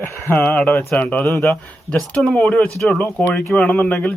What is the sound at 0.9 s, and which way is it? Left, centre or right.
Speech, centre.